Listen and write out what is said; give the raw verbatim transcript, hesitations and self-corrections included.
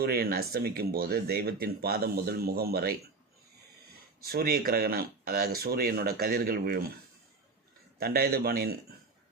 சூரியன் அஸ்தமிக்கும் போது தெய்வத்தின் பாதம் முதல் முகம் வரை சூரிய கிரகணம், அதாவது சூரியனோட கதிர்கள் விழும். தண்டாயுதபாணியின்.